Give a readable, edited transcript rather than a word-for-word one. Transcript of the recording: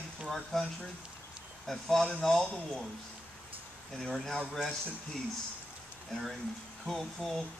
For our country, have fought in all the wars, and they are now rest at peace and are in full.